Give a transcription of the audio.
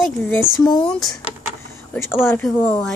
Like this mold, which a lot of people like.